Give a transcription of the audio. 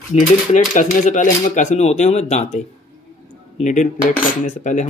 Needle plate कसने से पहले हमें कसने होते हैं हमें दांते। निडल प्लेट कसने से पहले।